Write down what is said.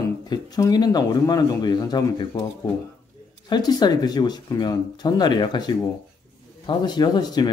대충 1인당 5, 6만원 정도 예산 잡으면 될 것 같고, 살치살이 드시고 싶으면 전날 예약하시고 5시, 6시쯤에.